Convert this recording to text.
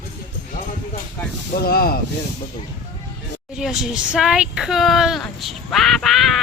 બોલો, હા, ફેર બધું. રહ્યા છે સાયકલ. બાબા.